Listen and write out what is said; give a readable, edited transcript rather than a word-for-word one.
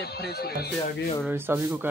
Fresh से आ गए और सभी को।